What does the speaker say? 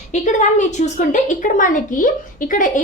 ఇక్కడ కానీ మీరు చూసుకుంటే ఇక్కడ మనకి ఇక్కడ.